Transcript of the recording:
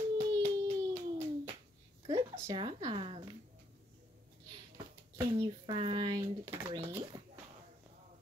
Good job. Can you find green?